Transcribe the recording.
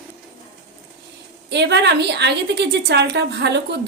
এবার আমি আগে থেকে যে চালটা ভালো করে